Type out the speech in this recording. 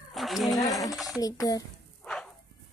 It's actually good.